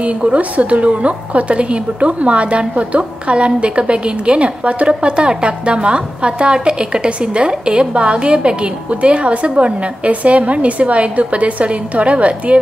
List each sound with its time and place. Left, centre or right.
0.0 s a woman's voice: right